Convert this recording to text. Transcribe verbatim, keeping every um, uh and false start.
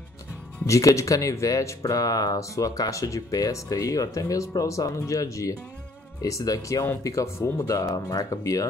Dica de canivete para sua caixa de pesca aí, ou até mesmo para usar no dia a dia. Esse daqui é um pica-fumo da marca Bianchi.